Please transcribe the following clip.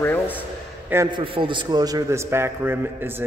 Rails. And for full disclosure, this back rim is